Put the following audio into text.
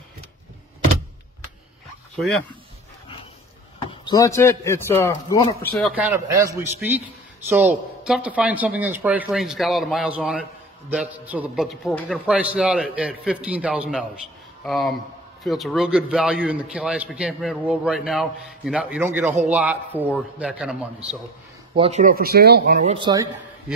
So yeah. So that's it. It's going up for sale kind of as we speak. So tough to find something in this price range. It's got a lot of miles on it. But we're going to price it out at $15,000. I feel it's a real good value in the Class B camper van world right now. You know, you don't get a whole lot for that kind of money. So watch it up for sale on our website.